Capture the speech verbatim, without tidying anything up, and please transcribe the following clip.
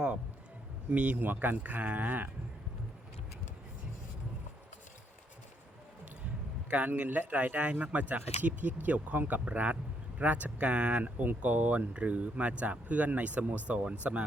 บ มีหัวการค้า การเงินและรายได้มักมาจากอาชีพที่เกี่ยวข้องกับรัฐ ราชการ องค์กร หรือมาจากเพื่อนในสโมสรสมา